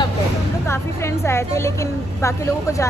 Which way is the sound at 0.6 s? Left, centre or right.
Centre.